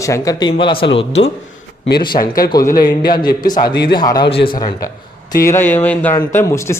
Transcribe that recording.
Shankar team వాళ్ళు అసలు వద్దు, మీరు శంకర్కి వదిలేయండి అని చెప్పేసి అది ఇది హడావుడి చేశారంట. తీరా ఏమైందంటే ముష్టి.